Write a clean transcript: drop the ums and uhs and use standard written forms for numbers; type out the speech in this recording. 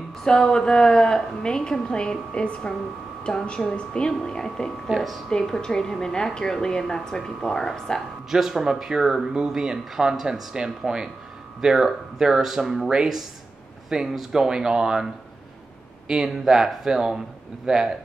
So the main complaint is from Don Shirley's family, I think, that they portrayed him inaccurately, and that's why people are upset. Just from a pure movie and content standpoint, there are some race things going on in that film that